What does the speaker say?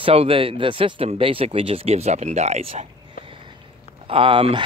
So the system basically just gives up and dies.